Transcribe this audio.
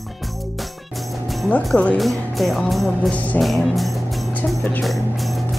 Luckily, they all have the same temperature.